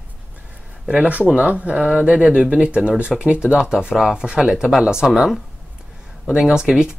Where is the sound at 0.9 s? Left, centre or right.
Right; by 4.2 s centre.